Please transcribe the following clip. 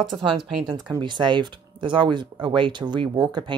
Lots of times paintings can be saved. There's always a way to rework a painting.